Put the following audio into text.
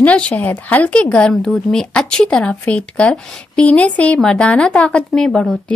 शहद हल्के गर्म दूध में अच्छी तरह फेंट कर पीने से मर्दाना ताकत में बढ़ोतरी।